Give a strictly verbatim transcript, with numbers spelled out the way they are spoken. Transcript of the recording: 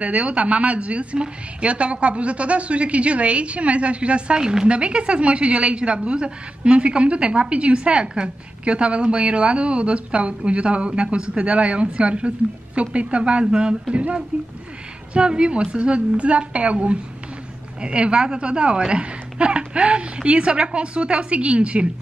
Entendeu? Tá mamadíssima. Eu tava com a blusa toda suja aqui de leite, mas eu acho que já saiu. Ainda bem que essas manchas de leite da blusa não ficam muito tempo. Rapidinho seca. Porque eu tava no banheiro lá do, do hospital, onde eu tava na consulta dela, aí uma senhora falou assim, seu peito tá vazando. Eu falei, eu já vi. Já vi, moça, eu já desapego. É, é vaza toda hora. E sobre a consulta é o seguinte.